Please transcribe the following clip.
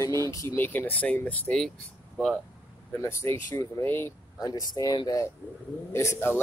Mean keep making the same mistakes, but the mistakes you've made, understand that it's a